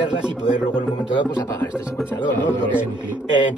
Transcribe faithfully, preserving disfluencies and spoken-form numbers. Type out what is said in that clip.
Y poder luego en un momento dado pues apagar este secuenciador, ¿no? Lo que, eh,